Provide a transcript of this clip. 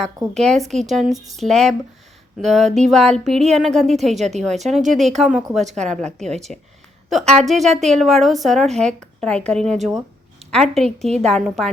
આખું gas, kitchen slab, દિવાલ પીળી અને ગંદી થઈ જતી હોય છે અને જે દેખાવમાં ખૂબ જ ખરાબ લાગતી હોય છે. તો આજે જ આ તેલવાળો સરળ હેક ટ્રાય કરીને જુઓ. આ ટ્રીકથી દાળનું પાણી.